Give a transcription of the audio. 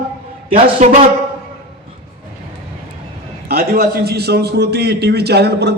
त्याचसोबत आदिवासींची संस्कृती TV चॅनलपर्यंत.